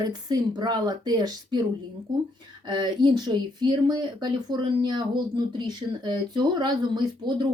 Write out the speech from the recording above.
Перед цим брала теж спірулінку іншої фірми California Gold Nutrition. Цього разу ми з подругою.